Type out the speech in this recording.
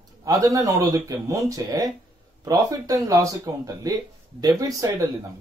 ಅದನ್ನ ನೋಡೋದಕ್ಕೆ ಮುಂಚೆ profit and loss account ಅಲ್ಲಿ ಡೆಬಿಟ್ ಸೈಡ್ ಅಲ್ಲಿ ನಮಗೆ.